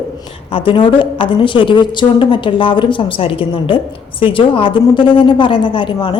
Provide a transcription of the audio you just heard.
അതിന് ശരിവെച്ചുകൊണ്ട് മറ്റെല്ലാവരും സംസാരിക്കുന്നുണ്ട്. സിജോ ആദ്യം മുതലേ തന്നെ പറയുന്ന കാര്യമാണ്.